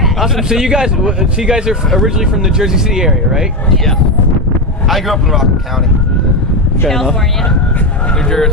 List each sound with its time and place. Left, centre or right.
0.2 s a man's voice: centre
4.8 s speech: centre
6.9 s speech: centre